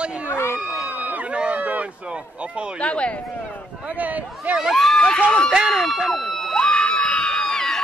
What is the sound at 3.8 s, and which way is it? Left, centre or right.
Speech, right.